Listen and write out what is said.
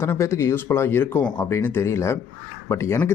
எத்தனை பேர்த்துக்கு யூஸ்ஃபுல்லாக இருக்கும் அப்படின்னு தெரியல. பட் எனக்கு